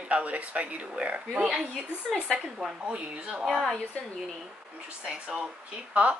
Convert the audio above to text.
I would expect you to wear. Really? This is my second one. Oh, you use it a lot? Yeah, I used it in uni. Interesting. So keep up.